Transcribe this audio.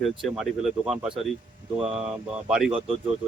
ফেলছে, মাটি ফেলে দোকান পাশারি বাড়ি ঘর।